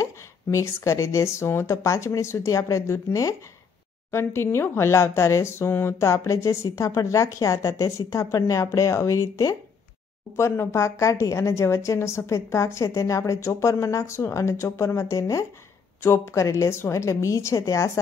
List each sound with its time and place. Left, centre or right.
0.0 s speech: left